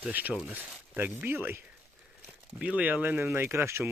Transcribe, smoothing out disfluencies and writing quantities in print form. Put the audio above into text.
Це що в нас? Так, білий. Білий, але не в найкращому.